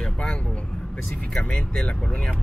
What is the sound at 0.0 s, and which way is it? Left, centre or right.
Vehicle, centre.